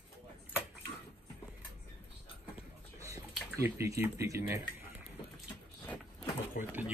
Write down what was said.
一匹一匹ね、こうやって。